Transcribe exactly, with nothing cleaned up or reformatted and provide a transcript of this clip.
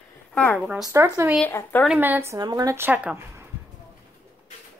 Alright, we're gonna start the meat at thirty minutes and then we're gonna check them.